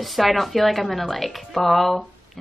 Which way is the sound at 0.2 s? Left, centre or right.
Centre.